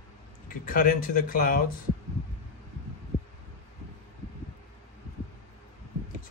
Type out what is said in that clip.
You could cut into the clouds.